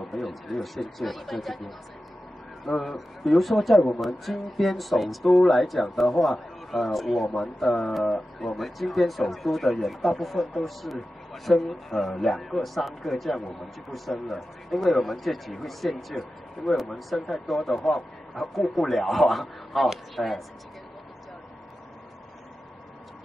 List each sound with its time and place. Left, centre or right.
0.1 s speech: centre
2.6 s speech: centre